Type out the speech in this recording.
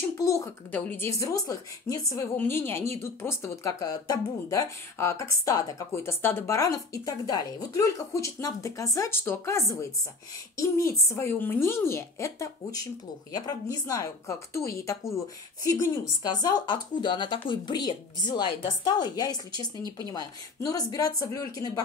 Очень плохо, когда у людей взрослых нет своего мнения, они идут просто вот как табун, да, как стадо какое-то, стадо баранов и так далее. Вот Лёлька хочет нам доказать, что, оказывается, иметь свое мнение – это очень плохо. Я, правда, не знаю, кто ей такую фигню сказал, откуда она такой бред взяла и достала, я, если честно, не понимаю. Но разбираться в Лёлькиной